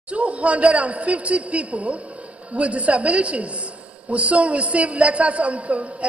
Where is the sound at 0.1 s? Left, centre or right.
Right.